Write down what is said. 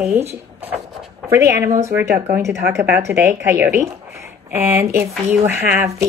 Page for the animals we're going to talk about today, coyote. And if you have the